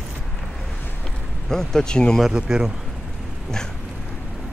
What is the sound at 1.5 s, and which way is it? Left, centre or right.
Speech, centre.